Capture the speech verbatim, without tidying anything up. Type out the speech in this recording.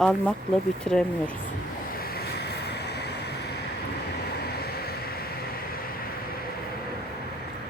Almakla bitiremiyoruz.